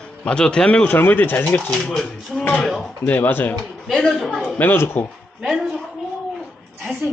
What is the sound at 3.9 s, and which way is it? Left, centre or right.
Speech, centre.